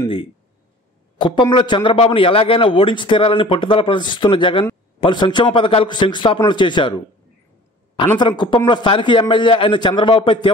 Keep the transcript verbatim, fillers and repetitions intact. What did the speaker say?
కుప్పంలో చంద్రబాబును ఎలాగైనా ఓడించి తీరాలని పట్టుదల ప్రదర్శిస్తున్న జగన్ పలు సంక్షేమ పథకాలకు శంకుస్థాపనలు చేశారు. అనంతరం కుప్పంలో స్థానిక ఎమ్మెల్యే అయిన చంద్రబాబుపై తీవ్ర